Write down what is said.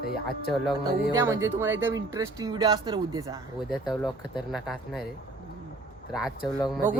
तर आजच्या व्लॉग मध्ये उद्या म्हणजे तुम्हाला एकदम इंटरेस्टिंग व्हिडिओ असणार उद्याचा. उद्याचा व्लॉग खतरनाक असणार आहे. तर आजच्या व्लॉग मध्ये.